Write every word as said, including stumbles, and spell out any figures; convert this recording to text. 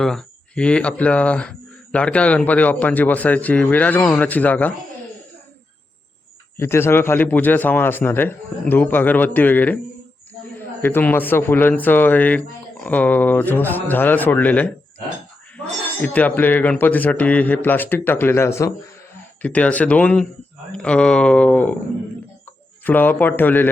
बघा, ही आपल्या लाडक्या गणपती बाप्पांची बसायची, विराजमान होण्याची जागा. इथे सगळं खाली पूजा सामान असणार आहे, धूप, अगरबत्ती वगैरे. इथून मस्त फुलांचं हे अं, झो- झाडं सोडलेलं आहे. इथे आपले गणपतीसाठी हे प्लास्टिक टाकलेलं आहे असं. तिथे असे दोन फ्लॉवर पॉट ठेवलेले.